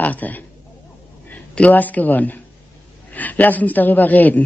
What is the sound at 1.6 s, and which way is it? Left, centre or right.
A man's voice, left.